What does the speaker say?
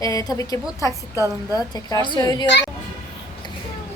Tabii ki bu taksitle alındı. Tekrar söylüyorum.